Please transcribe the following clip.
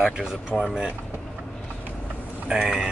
Doctor's appointment, and